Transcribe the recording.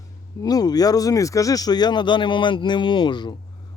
Ну, я розумію, скажи, що я на даний момент не можу.